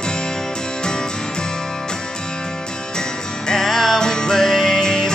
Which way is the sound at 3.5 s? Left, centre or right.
Centre.